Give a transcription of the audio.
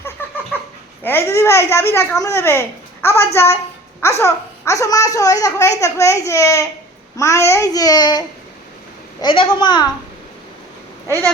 এই দিদি ভাই যাবি না, কামড়ে দেবে, আবার যায়। আসো আসো মা আসো, এই দেখো এই দেখো, এই যে মা, এই যে, এই দেখো মা, এই দেখো।